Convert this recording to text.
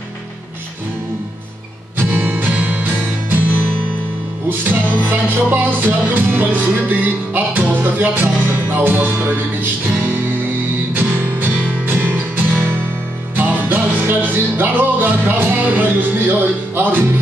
Ждут. Устанут Санчо Пансы от глупой суеты, от тостов и от танцев на острове мечты. А вдаль скользит дорога коварною змеей, а